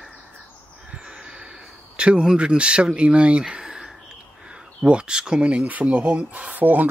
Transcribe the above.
279 watts coming in from the 400